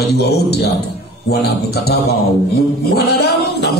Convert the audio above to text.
Wote hapa wana mkataba wa mwanadamu na.